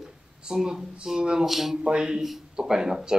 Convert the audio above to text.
その6つ上の先輩とかになっちゃう。